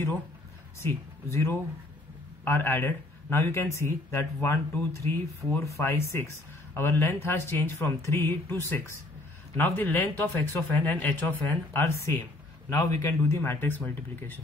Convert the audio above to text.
0, see 0 are added. Now you can see that 1, 2, 3, 4, 5, 6. Our length has changed from 3 to 6. Now the length of x of n and h of n are same. Now we can do the matrix multiplication.